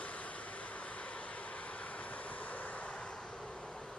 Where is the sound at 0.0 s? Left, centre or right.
Left.